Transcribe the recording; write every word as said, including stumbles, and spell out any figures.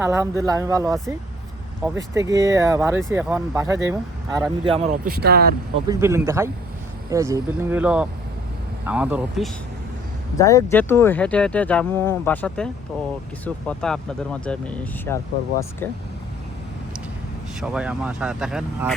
আলহামদুলিল্লাহ, আমি ভালো আছি। অফিস থেকে বার হয়েছি, এখন বাসায় যাইব। আর আমি যদি আমার অফিসটার অফিস বিল্ডিং দেখাই, এই যে বিল্ডিং হইলো আমাদের অফিস। যাই হোক, যেহেতু হেঁটে হেঁটে যাবো বাসাতে, তো কিছু কথা আপনাদের মাঝে আমি শেয়ার করব আজকে। সবাই আমার সাথে থাকেন। আর।